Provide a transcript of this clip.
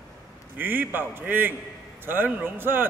吕宝清、陈荣胜。